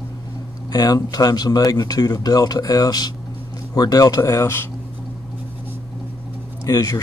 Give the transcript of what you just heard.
and times the magnitude of delta S, where delta S is your